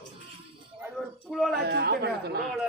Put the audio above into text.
அது ஒரு புலோல ஆச்சு விட்டுங்க.